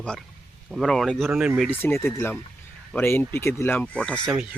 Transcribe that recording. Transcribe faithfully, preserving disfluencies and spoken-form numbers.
আমরা অনেক ধরনের মেডিসিন এতে দিলাম, আমরা এনপিকে দিলাম, পটাশিয়াম।